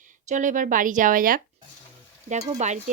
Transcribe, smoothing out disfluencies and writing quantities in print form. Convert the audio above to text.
চলো এবার বাড়ি যাওয়া যাক। দেখো বাড়িতে।